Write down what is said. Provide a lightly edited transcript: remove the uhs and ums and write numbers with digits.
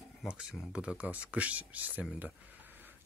Maksimum bu da qaz qış sistemində.